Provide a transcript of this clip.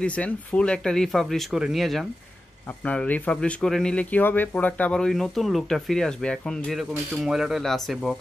দিছেন, ফুল একটা রিফাবলিশ করে নিয়ে যান। আপনার রিফাবলিশ করে নিলে কি হবে, প্রোডাক্ট আবার ওই নতুন লুকটা ফিরে আসবে। এখন যেরকম একটু ময়লা টয়লা আছে বক্স।